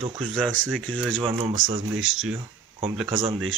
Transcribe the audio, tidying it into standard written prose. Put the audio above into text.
900 lira 800 lira civarında olması lazım, değiştiriyor. Komple kazan değiştiriyor.